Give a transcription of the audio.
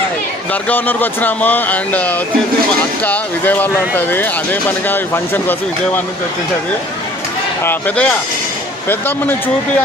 దర్గా ఉన్నూరుకి వచ్చినాము. అండ్ వచ్చేసి మా అక్క విజయవాడలో ఉంటుంది. అదే పనిగా ఈ ఫంక్షన్ కోసం విజయవాడ నుంచి వచ్చేసేది. పెద్దయ్య, పెద్దమ్మని చూపి.